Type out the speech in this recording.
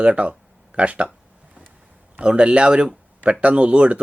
കേട്ടോ, കഷ്ടം. അതുകൊണ്ട് എല്ലാവരും പെട്ടെന്ന് ഒന്നു എടുത്ത്.